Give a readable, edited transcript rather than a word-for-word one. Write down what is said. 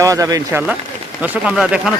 দেওয়া যাবে ইনশাআল্লাহ। দর্শক, আমরা দেখানোর